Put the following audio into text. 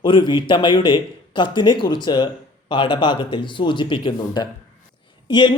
ഒരു വീട്ടമ്മയുടെ കത്തിനെക്കുറിച്ച് പാഠഭാഗത്തിൽ സൂചിപ്പിക്കുന്നുണ്ട്.